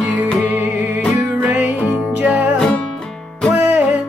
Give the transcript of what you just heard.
You hear your angel when